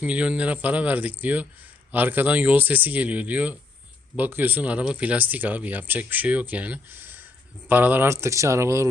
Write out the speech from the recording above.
Milyon lira para verdik diyor. Arkadan yol sesi geliyor diyor. Bakıyorsun araba plastik abi. Yapacak bir şey yok yani. Paralar arttıkça arabalar